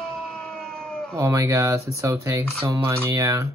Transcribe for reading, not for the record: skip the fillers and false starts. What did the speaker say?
Oh my god, it so takes so money, yeah.